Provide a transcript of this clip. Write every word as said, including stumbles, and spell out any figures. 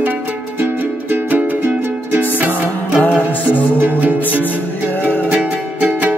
Somebody sold it to you.